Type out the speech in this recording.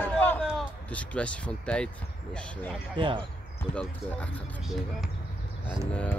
Het is een kwestie van tijd, dus voordat het echt gaat gebeuren. En